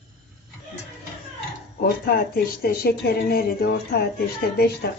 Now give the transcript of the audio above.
Orta ateşte şekerim eridi. Orta ateşte 5 dakika.